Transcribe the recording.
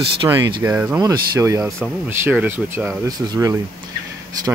Is strange, guys. I want to show y'all something. I'm going to share this with y'all. This is really strange.